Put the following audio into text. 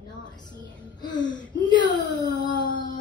Not see him. No!